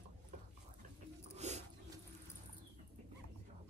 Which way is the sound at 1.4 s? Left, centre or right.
Right.